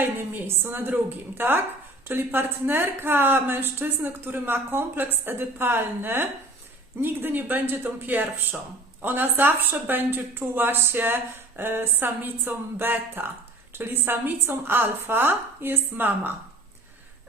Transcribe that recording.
Miejscu, na drugim, tak? Czyli partnerka mężczyzny, który ma kompleks edypalny, nigdy nie będzie tą pierwszą. Ona zawsze będzie czuła się samicą beta, czyli samicą alfa jest mama.